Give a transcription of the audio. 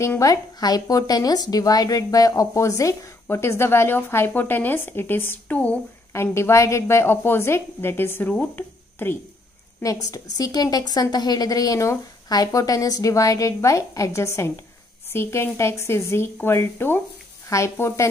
But hypotenuse divided by opposite. What is the value of hypotenuse? It is 2 and divided by opposite, that is root 3. Next, secant x ಅಂತ ಹೇಳಿದ್ರೆ ಏನು? Hypotenuse divided by adjacent. Secant x is equal to hypotenuse.